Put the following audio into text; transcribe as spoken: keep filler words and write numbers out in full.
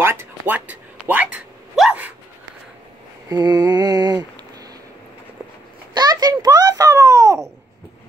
What? What? What? Woof! Hmm. That's impossible!